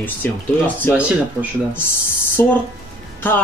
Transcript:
С тем. То есть, да, сильно проще, да. Сорта.